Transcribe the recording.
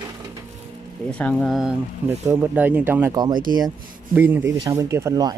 Để sang người cơm vứt đây, nhưng trong này có mấy cái pin thì phải sang bên kia phân loại.